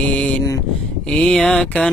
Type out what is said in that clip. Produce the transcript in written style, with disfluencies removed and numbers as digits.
إياك.